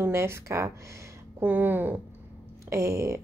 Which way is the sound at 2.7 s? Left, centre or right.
Right.